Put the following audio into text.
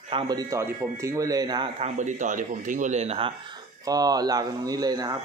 ทางเบอร์ติดต่อที่ผมทิ้งไว้เลยนะฮะทางเบอร์ติดต่อที่ผมทิ้งไว้เลยนะฮะก็ลากันตรงนี้เลยนะครับ